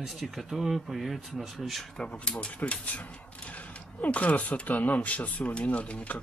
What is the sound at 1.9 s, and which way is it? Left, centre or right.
Speech, left.